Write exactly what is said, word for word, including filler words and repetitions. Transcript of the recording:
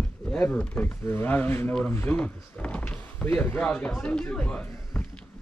Ever pick through, and I don't even know what I'm doing with this stuff. But yeah, the garage got stuff too, but.